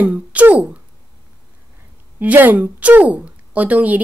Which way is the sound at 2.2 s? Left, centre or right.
Right.